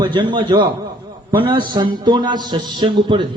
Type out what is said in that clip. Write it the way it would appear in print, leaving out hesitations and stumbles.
ભજનમાં જો, પણ સંતોના સત્સંગ ઉપર.